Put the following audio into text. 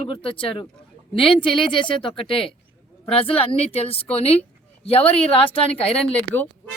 గుర్తొచ్చారు. నేను తెలియజేసేది ఒక్కటే, ప్రజలు అన్నీ తెలుసుకొని ఎవరు ఈ రాష్ట్రానికి ఐరన్ లెగ్గు,